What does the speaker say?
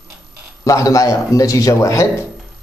لاحظوا معايا النتيجة 1.